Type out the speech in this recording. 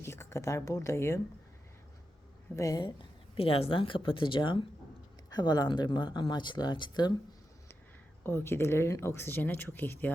Dakika kadar buradayım ve birazdan kapatacağım. Havalandırma amaçlı açtım. Orkidelerin oksijene çok ihtiyacı.